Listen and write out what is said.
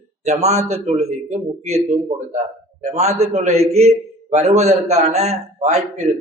ஜமாத்து தொழுகைக்கு முக்கியத்துவம் கொடுத்தார். ஜமாத்து தொழுகைக்கு வருவதற்கான வாய்ப்பு.